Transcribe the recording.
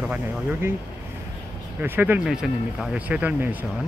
들어가네요. 여기 새들맨션입니다. 새들맨션.